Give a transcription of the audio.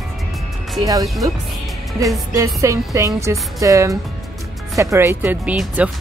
See how it looks? There's the same thing, just separated beads of